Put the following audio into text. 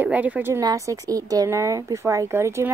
Get ready for gymnastics, eat dinner before I go to gymnastics.